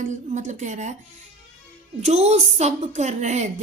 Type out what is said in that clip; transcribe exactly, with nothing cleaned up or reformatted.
मतलब कह रहा है जो सब कर रहे हैं।